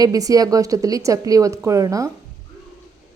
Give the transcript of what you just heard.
ಬಿಸಿಯಾಗೋ ಅಷ್ಟೊತ್ತಲ್ಲಿ chakli ಒತ್ಕೊಳ್ಳೋಣ.